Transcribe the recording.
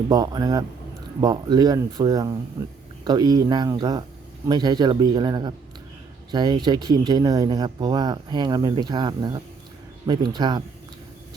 เบาะนะครับ เบาะเลื่อนเฟือง เก้าอี้นั่งก็ไม่ใช้จระบีกันแล้วนะครับ ใช้ครีมใช้เนยนะครับ เพราะว่าแห้งแล้วไม่เป็นคราบนะครับ ไม่เป็นคราบ